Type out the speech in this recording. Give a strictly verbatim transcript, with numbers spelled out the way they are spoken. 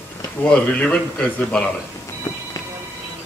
वह रिलेवेंट कैसे बनाना है।